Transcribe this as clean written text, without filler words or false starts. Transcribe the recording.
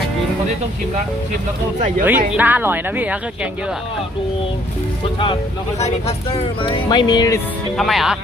ตอนนี้ต้องชิมแล้วชิมแล้วก็ ใส่เยอะ เฮ้ยน่าอร่อยนะพี่นะเครื่องแกงเยอะอะ ดูรสชาติแล้วก็ ใครมีพลาสเตอร์ไหม ไม่มีทำไมเหรอ?